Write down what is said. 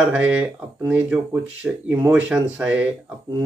है, अपने जो कुछ इमोशंस है, अपने।